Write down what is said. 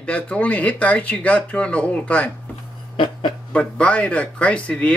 That's the only hit Archie got to him the whole time. But by the Christ, did he